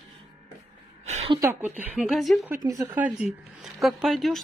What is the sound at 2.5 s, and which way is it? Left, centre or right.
Speech, centre.